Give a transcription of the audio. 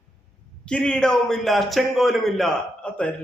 കിരീടവുമില്ല ചെങ്കോലുമില്ല.